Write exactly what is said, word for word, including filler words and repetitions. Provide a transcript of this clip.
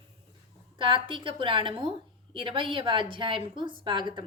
కార్తీక పురాణము ఇరవయ్యవ అధ్యాయముకు స్వాగతం.